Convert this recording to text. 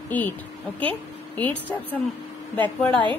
8। Okay, 8 steps हम backward आए।